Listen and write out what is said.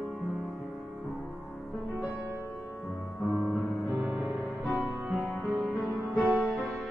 (no speech)